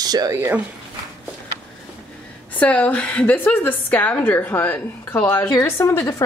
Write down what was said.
Show you. So this was the scavenger hunt collage. Here's some of the different